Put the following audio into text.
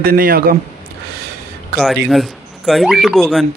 തന്നെയാകാം. കാര്യങ്ങൾ കൈവിട്ടു പോകാൻ.